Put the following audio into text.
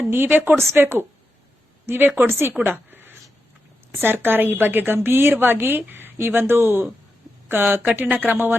ನೀವೇ ಕೊಡಿಸ್ಬೇಕು, ನೀವೇ ಕೊಡಿಸಿ ಕೂಡ. ಸರ್ಕಾರ ಈ ಬಗ್ಗೆ ಗಂಭೀರವಾಗಿ ಈ ಒಂದು ಕಠಿಣ ಕ್ರಮವನ್ನು.